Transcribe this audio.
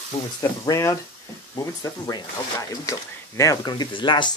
Moving stuff around. Moving stuff around. All right, here we go. Now we're going to get this last